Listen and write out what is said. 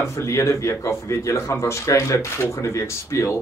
Verlede week af, weet julle gaan waarskynlik volgende week speel.